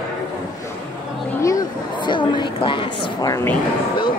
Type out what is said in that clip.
Will you fill my glass for me?